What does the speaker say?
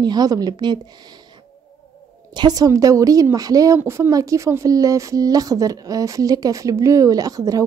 هذم البنات تحسهم مدورين محلاهم، وفما كيفهم في الأخضر، في ال bleu ولا أخضر.